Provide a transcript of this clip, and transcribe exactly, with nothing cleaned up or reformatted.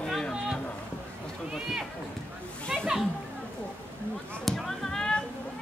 Det är jag menar. Jag står bara och tittar på.